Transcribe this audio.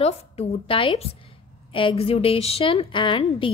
Of two types, exudation and